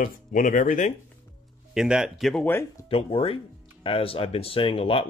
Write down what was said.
One of everything in that giveaway. Don't worry, as I've been saying a lot.